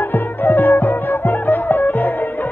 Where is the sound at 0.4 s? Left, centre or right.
Left.